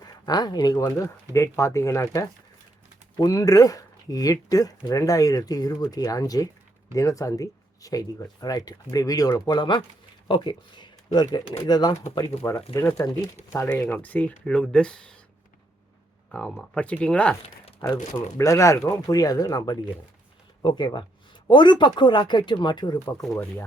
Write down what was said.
இன்றைக்கி வந்து டேட் பார்த்தீங்கன்னாக்கா 1/8/2025, தினத்தந்தி செய்திகள். ரைட், அப்படியே வீடியோவில் போகலாமா? ஓகே, இதற்கு இதை தான் படிக்க போகிறேன். தினத்தந்தி தலையங்கம். C, look this. ஆமாம், படிச்சிட்டிங்களா? அது பிளராக இருக்கும், புரியாது, நான் படிக்கிறேன். ஓகேவா? ஒரு பக்கம் ராக்கெட்டு, மற்றொரு பக்கம் வரியா?